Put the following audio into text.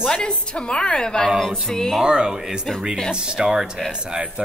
What is tomorrow, Vitamin C? Tomorrow is the Reading STAAR test.